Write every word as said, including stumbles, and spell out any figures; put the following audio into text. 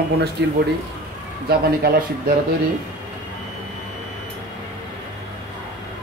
সম্পূর্ণ steel body, জাপানি colour sheet দ্বারা তৈরি।